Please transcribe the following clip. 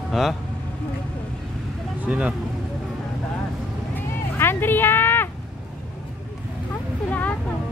Ha? Sino? Andrea! Ay, sila ate.